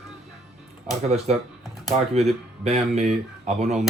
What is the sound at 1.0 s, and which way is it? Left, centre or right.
Speech, centre.